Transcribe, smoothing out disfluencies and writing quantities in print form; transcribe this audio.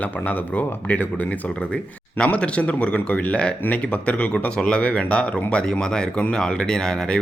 பண்ணாத ப்ரோ, அப்டேட்டை கொடுன்னு சொல்கிறது. நம்ம திருச்செந்தூர் முருகன் கோவிலில் இன்றைக்கி பக்தர்கள் கூட்டம் சொல்லவே வேண்டாம், ரொம்ப அதிகமாக தான் இருக்கும்னு ஆல்ரெடி நான் நிறைய.